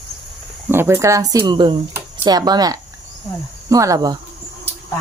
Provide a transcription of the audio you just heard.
แม่เพิ่นกำลังซิมเบิ่งแซ่บบ่แม่ นัวแล้วบ่?